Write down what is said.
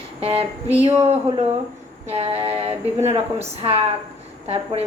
প্রিয় হলো বিভিন্ন রকম শাক, তারপরে।